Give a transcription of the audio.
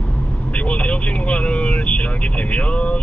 그리고 헤어핀 구간을 지나게 되면.